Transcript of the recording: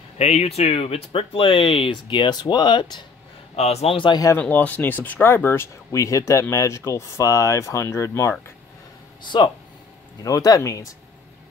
Hey YouTube, it's BrickBlaze. Guess what? As long as I haven't lost any subscribers, we hit that magical 500 mark. So, you know what that means.